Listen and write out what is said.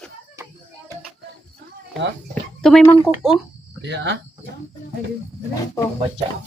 Ha? Ito may mangkok oh. Diya ah. Batya.